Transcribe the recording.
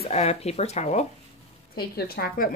A paper towel. Take your chocolate.